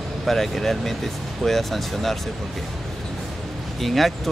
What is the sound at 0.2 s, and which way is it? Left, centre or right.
Speech, centre.